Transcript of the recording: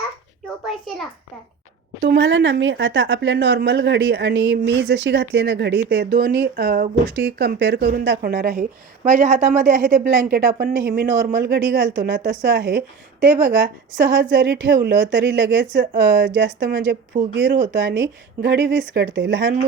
तो पैसे लागतात. तुम्हाला ना मी आता आपल्या नॉर्मल घडी आणि मी जशी घातली ना घडी, ते दोन्ही गोष्टी कम्पेअर करून दाखवणार आहे. माझ्या हातामध्ये आहे ते ब्लँकेट, आपण नेहमी नॉर्मल घडी घालतो ना तसं आहे ते. बघा, सहज जरी ठेवलं तरी लगेच जास्त म्हणजे फुगीर होतं आणि घडी विस्कटते. लहान.